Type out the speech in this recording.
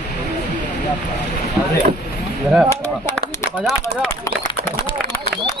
बजाओ बजाओ।